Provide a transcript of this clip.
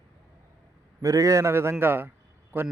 మెరుగైన విధంగా కొన్ని.